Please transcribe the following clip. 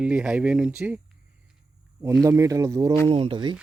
Highway నుంచి 100 మీటర్ల దూరంలో ఉంటుంది.